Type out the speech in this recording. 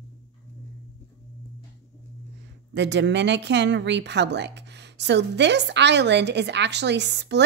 The Dominican Republic. So this island is actually split.